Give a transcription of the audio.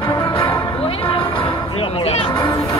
呢個冇啦。